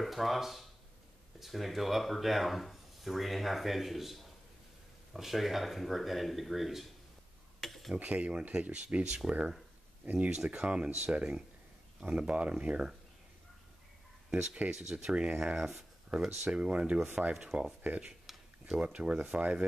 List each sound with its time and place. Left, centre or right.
0.0 s speech: centre
7.6 s a sound: centre
7.9 s speech: right
14.3 s speech: centre
16.4 s speech: centre
18.2 s tick-tock: centre
18.8 s speech: right